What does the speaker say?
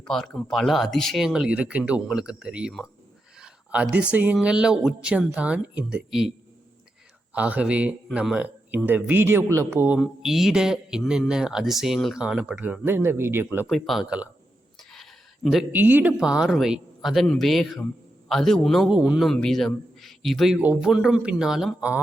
பார்க்கும் பல அதிசயங்கள் இருக்குன்னு உங்களுக்கு தெரியுமா? அதிசயங்களில் உச்சம்தான் இந்த ஈ. ஆகவே நம்ம இந்த வீடியோக்குள்ளே போவோம். ஈட என்னென்ன அதிசயங்கள் காணப்படுகிறது இந்த வீடியோக்குள்ளே போய் பார்க்கலாம். இந்த ஈடு பார்வை, அதன் வேகம், அது உணவு உண்ணும் விதம், இவை ஒவ்வொன்றும் பின்னாலும்.